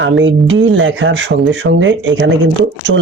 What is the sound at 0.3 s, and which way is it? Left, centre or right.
Speech, right.